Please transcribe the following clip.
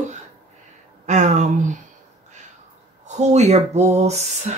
Who your boss.